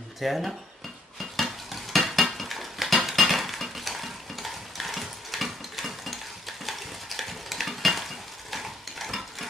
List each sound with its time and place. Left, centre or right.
0.2 s dishes: centre
1.3 s stir: centre